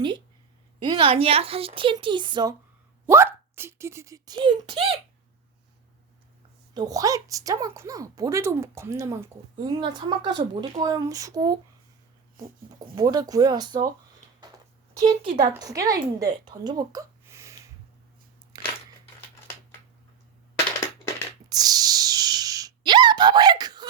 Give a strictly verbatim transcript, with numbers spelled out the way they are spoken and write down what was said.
응, 아니야. 사실 티엔티 있어. What? T, T, T, T, 티엔티? 너 화약 진짜 많구나. 모래도 겁나 많고. 응, 나 사막 가서 모래 구해 수고 모, 모래 구해왔어. 티엔티 나 두 개나 있는데 던져볼까? 야, 바보야, 그거.